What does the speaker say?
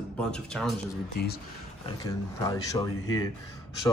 A bunch of challenges with these. I can probably show you here. So.